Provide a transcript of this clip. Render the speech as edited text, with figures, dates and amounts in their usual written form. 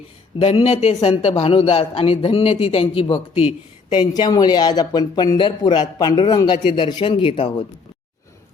धन्य ते संत भानुदास आणि धन्य ती त्यांची भक्ती. त्यांच्यामुळे आज आपण पंढरपुरात पांडुरंगाचे दर्शन घेत आहोत.